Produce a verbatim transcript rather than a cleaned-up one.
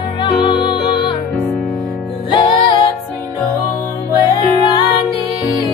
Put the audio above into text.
Arms lets me know I'm where I need.